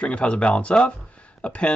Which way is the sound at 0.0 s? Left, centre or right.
Left.